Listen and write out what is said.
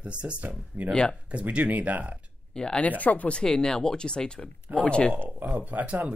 the system, you know? Yeah. Because we do need that. Yeah, and if Trump was here now, what would you say to him? What would you? Oh, I tell him.